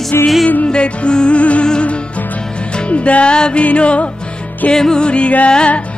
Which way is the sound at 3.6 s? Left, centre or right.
Left.